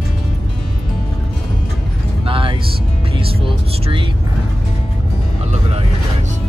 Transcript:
Nice, peaceful street. I love it out here, guys.